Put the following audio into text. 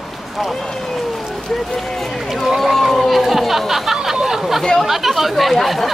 頭打て。